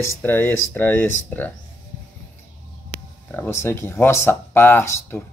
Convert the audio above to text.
Extra, extra, extra. Para você que roça pasto,